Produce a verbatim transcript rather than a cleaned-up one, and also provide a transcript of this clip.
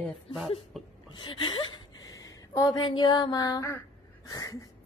Yes, but Open your mouth.